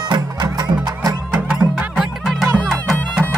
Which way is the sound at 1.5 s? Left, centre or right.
Centre.